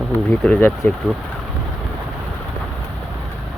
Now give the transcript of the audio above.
এখন ভিতরে যাচ্ছে একটু।